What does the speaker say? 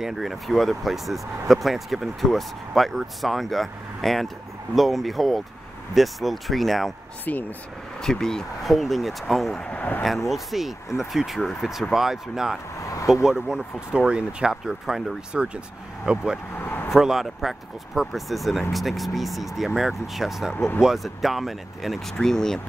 Alexandria and a few other places, the plants given to us by Earth Sangha, and lo and behold, this little tree now seems to be holding its own. And we'll see in the future if it survives or not. But what a wonderful story in the chapter of trying to resurgence of what, for a lot of practical purposes, an extinct species, the American chestnut, what was a dominant and extremely